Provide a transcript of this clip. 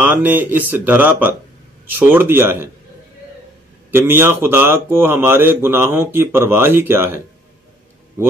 ने इस डरा पर छोड़ दिया है कि मियाँ खुदा को हमारे गुनाहों की परवाह ही क्या है। वो।